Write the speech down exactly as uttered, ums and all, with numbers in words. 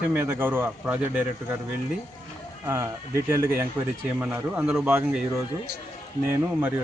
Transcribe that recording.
మీద గౌరవ project director గారు వెళ్ళి డీటెయిల్డ్గా ఎంక్వైరీ చేయమన్నారు. అందులో భాగంగా ఈరోజు నేను మరియు.